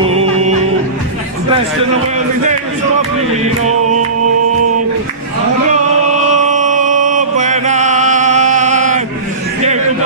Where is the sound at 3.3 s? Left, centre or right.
Centre.